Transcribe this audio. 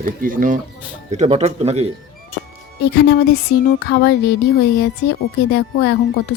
হরে কৃষ্ণ। এটা বাটার তো নাকি? এখানে আমাদের সিনুর খাবার রেডি হয়ে গেছে। ওকে দেখো এখন কত।